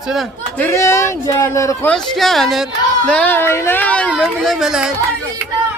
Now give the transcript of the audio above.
Söyle. Tren gelir, hoş gelir. Lay lay lım lım lay.